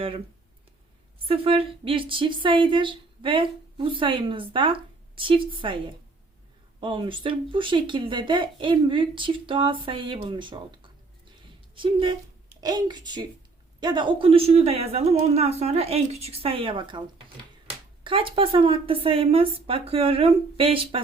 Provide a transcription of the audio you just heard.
0 bir çift sayıdır ve bu sayımız da çift sayı olmuştur. Bu şekilde de en büyük çift doğal sayıyı bulmuş olduk. Şimdi en küçük ya da okunuşunu da yazalım. Ondan sonra en küçük sayıya bakalım. Kaç basamaklı sayımız? Bakıyorum, 5.